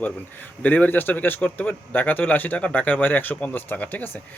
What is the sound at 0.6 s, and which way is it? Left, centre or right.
Speech, centre.